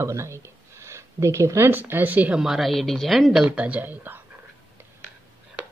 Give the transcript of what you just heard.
बनाएंगे। देखिए फ्रेंड्स, ऐसे हमारा ये डिजाइन डलता जाएगा।